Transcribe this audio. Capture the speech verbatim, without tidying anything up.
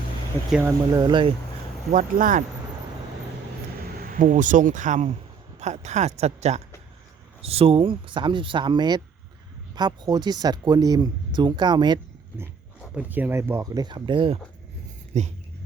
เพิ่นเขียนไว้เมื่อเลยเลย วัดลาด ปู่ทรงธรรม พระธาตุสัจจะ สูง สามสิบสาม เมตร พระโพธิสัตว์กวนอิม สูง เก้า เมตรนี่เพิ่นเขียนไว้บอกได้ครับเด้อ นี่